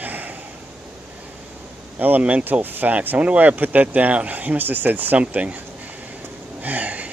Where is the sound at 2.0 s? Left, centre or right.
Right.